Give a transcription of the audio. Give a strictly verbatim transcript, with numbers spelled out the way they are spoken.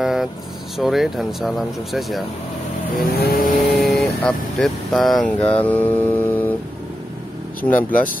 Sore dan salam sukses ya. Ini update tanggal sembilan belas.